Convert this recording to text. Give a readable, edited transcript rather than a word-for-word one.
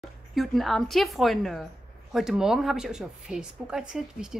Guten Abend, Tierfreunde! Heute Morgen habe ich euch auf Facebook erzählt, wie ich den